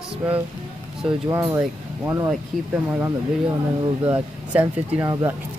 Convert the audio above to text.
Bro. So do you wanna keep them like on the video, and then it'll be like 7:59. I'll be like, it's